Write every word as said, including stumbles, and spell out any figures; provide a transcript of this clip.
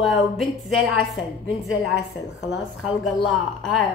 وبنت زي العسل، بنت زي العسل، خلاص خلق الله. هاي.